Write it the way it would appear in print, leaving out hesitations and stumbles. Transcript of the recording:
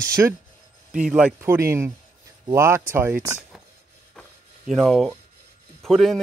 Should be like putting Loctite, you know, put in.